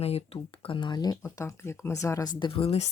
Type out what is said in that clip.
На YouTube каналі, отак як ми зараз дивилися.